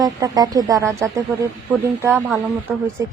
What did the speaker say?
একটা কাঠি দ্বারা, যাতে করে পুডিংটা ভালো মতো হয়েছে।